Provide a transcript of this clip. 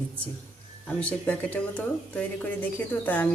দিচ্ছি। আমি সেই প্যাকেটের মতো তৈরি করে দেখিয়ে দেবো, তাই আমি।